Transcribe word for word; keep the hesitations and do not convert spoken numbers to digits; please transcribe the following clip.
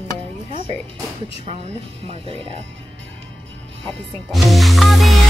There you have it, Patron Margarita. Happy Cinco.